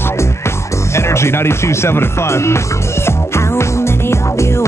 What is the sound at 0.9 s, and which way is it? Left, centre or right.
Music, left.